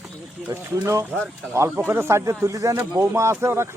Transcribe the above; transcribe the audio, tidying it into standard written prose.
ওই শুনো, অল্প করে সাইডে তুলি দেন, বৌমা আছে ওরা।